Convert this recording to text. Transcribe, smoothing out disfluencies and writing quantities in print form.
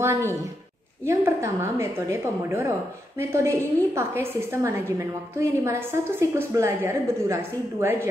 Nih. Yang pertama, metode Pomodoro. Metode ini pakai sistem manajemen waktu yang dimana satu siklus belajar berdurasi 2 jam.